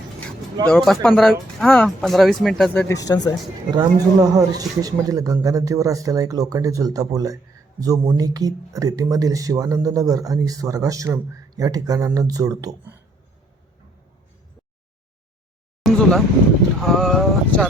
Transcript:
जवळपास 15-20 मिनिटाचा डिस्टन्स आहे. रामझुला हा ऋषिकेशमधील गंगा नदीवर असलेला एक लोखंडी झुलता पूल आहे, जो मुनी की रेतीमधील शिवानंद नगर आणि स्वर्गाश्रम या ठिकाणांना जोडतो. रामझुला हा 4.